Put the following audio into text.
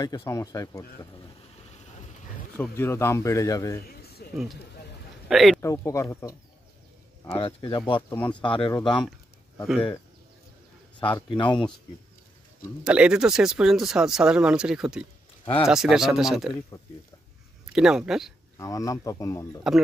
সবাইকে সমস্যায় পড়তে হবে, সবজিরও দাম বেড়ে যাবে। আর একটা উপকার হতো। আর আজকে যা বর্তমান সারেরও দাম, তাতে সার কেনাও মুশকিল। তাহলে এতে তো শেষ পর্যন্ত সাধারণ মানুষেরই ক্ষতি। হ্যাঁ, চাষিদের সাথে সাথে। মানুষেরই ক্ষতি এটা। কি নাম আপনার? আমার নাম তপন মণ্ডল। আপনার।